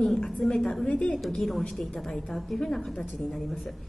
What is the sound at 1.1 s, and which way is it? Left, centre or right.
A woman's voice, centre.